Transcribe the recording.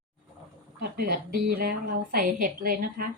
พอเดือดดีแล้วเราใส่เห็ดเลยนะคะ